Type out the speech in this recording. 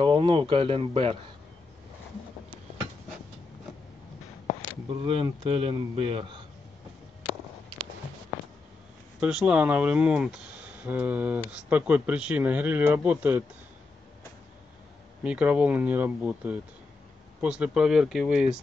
Микроволновка Эленберг. Бренд Эленберг. Пришла она в ремонт с такой причиной. Гриль работает, микроволны не работают. После проверки выяснилось,